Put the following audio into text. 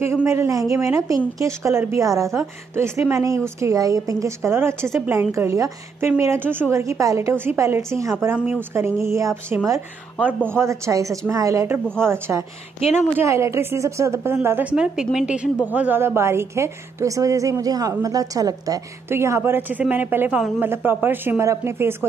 क्योंकि मेरे लहंगे में ना पिंकिश कलर भी आ रहा था, तो इसलिए मैंने यूज़ किया ये पिंकिश कलर और अच्छे से ब्लेंड कर लिया। फिर मेरा जो शुगर की पैलेट है उसी पैलेट से यहाँ पर हम यूज़ करेंगे ये आप शिमर, और बहुत अच्छा है सच में हाइलाइटर बहुत अच्छा है ये ना। मुझे हाइलाइटर इसलिए सबसे ज़्यादा पसंद आता है, इसमें पिगमेंटेशन बहुत ज़्यादा बारीक है, तो इस वजह से मुझे मतलब अच्छा लगता है। तो यहाँ पर अच्छे से मैंने पहले मतलब प्रॉपर शिमर अपने फेस को।